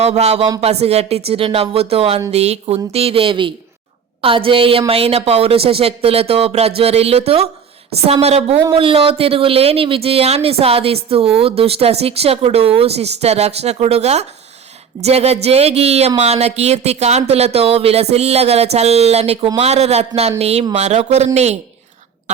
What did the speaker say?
మనోభావం పసిగట్టి చిరునవ్వుతో అంది కుంతీదేవి. అజేయమైన పౌరుష శక్తులతో ప్రజ్వరిల్లుతూ సమర భూముల్లో తిరుగులేని విజయాన్ని సాధిస్తూ దుష్ట శిక్షకుడు శిష్ట రక్షకుడుగా జగజ్జేగీయమాన కీర్తి కాంతులతో విలసిల్లగల చల్లని కుమారరత్నాన్ని మరొకరిని.